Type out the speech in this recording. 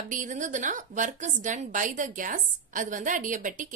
அப்படி இருந்ததுன்னா work is done by the gas, அது வந்து அடியபெட்டிக்.